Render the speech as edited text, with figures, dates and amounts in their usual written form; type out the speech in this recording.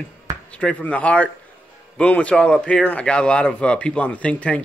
Straight from the heart. Boom, it's all up here. I got a lot of people on the Think Tank.